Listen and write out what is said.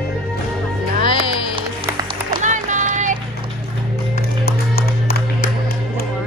Nice. Come on, Mike.